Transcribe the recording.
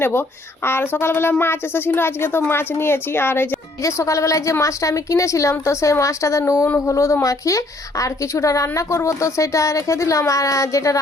নেব। আর সকালবেলা মাছ এসেছিলো আজকে, তো মাছ নিয়েছি। আর এই যে সকালবেলায় যে মাছটা আমি কিনেছিলাম, তো সেই মাছটাতে নুন হলুদ মাখিয়ে আর কিছুটা রান্না করব, তো সেটা রেখে দিলাম। আর যেটা